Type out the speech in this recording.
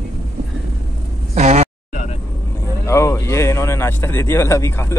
ओ ये इन्होंने नाश्ता दे दिया वाला, अभी खा लो।